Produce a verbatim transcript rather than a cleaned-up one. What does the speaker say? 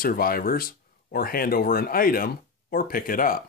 Survivors, or hand over an item, or pick it up.